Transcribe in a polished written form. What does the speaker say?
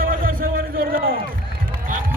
सर्वांनी जोरदार.